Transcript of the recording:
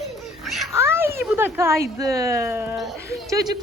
Ay, bu da kaydı. Çocuk.